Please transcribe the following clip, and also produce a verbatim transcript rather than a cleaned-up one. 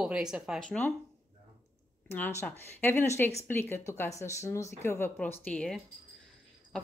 Vrei să faci, nu? Da. Așa. Ia vină și te explică tu ca să nu zic eu vreo prostie.